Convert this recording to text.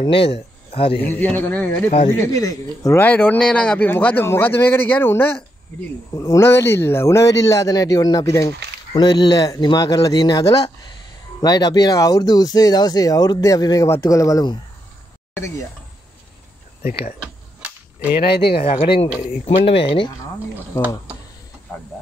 නේද? හරි. ගිනි තියන එක නෙමෙයි වැඩේ. හරි. රයිට්, ඔන්න එහෙනම් අපි මොකද්ද මේකට කියන්නේ? උණ වෙඩිල්ල. උණ වෙඩිල්ල හදන හැටි ඔන්න අපි දැන් උණ වෙඩිල්ල නිමා කරලා තියෙන්නේ හදලා. රයිට්, අපි එහෙනම් අවුරුදු උත්සවයේ දවසේ අවුරුද්දේ අපි මේක පත්තු කරලා බලමු. ගියා. දෙකයි. එහෙනම් ඉතින් යකඩෙන් ඉක්මනටම යයිනේ. ඔව්.